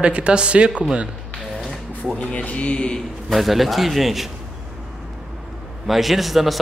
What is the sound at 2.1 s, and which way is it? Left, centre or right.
Speech, left.